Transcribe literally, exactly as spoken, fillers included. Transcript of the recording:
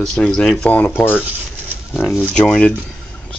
This thing ain't falling apart and jointed.